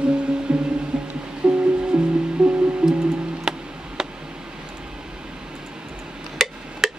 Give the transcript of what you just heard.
(no speech)